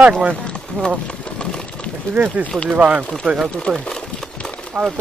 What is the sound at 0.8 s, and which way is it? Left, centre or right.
Speech, left.